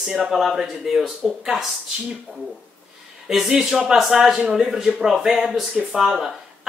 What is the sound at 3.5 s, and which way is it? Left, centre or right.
Speech, centre.